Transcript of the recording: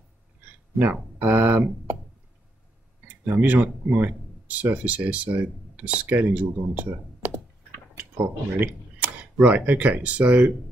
Now I'm using my surface here, so the scaling's all gone to pot really. Right, okay, so